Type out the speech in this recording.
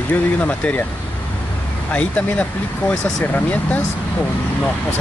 Yo doy una materia, ¿ahí también aplico esas herramientas o no?